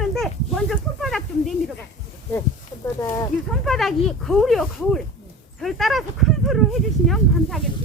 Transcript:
근데 먼저 손바닥 좀 내밀어 봐. 네, 손바닥. 이 손바닥이 거울이요, 거울. 절 따라서 큰 소리로 해주시면 감사하겠습니다.